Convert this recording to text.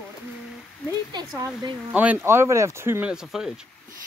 He thinks I have a bigger one. I mean, I already have 2 minutes of footage.